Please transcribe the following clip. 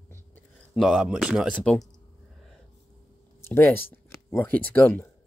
Not that much noticeable. But yes, Rocket's gun.